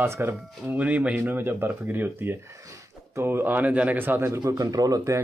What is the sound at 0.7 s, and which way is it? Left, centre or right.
Speech, right.